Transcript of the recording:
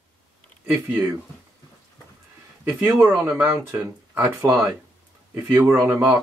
If you. If you were on a mountain, I'd fly. If you were on a market.